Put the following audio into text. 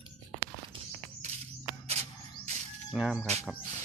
งามครับครับ